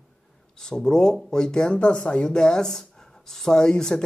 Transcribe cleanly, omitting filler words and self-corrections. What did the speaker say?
Sobrou 80, saiu 10, saiu 70.